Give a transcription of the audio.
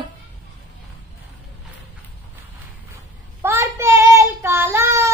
Purple color.